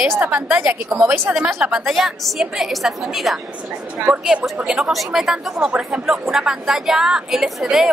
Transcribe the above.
Esta pantalla, que como veis además la pantalla siempre está encendida. ¿Por qué? Pues porque no consume tanto como por ejemplo una pantalla LCD.